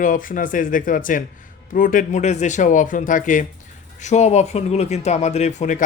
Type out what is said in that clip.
Option আছে, এই যে দেখতে পাচ্ছেন প্রোটেক্ট মোডের যেসব অপশন থাকে সব অপশনগুলো কিন্তু আমাদের এই ফোনে।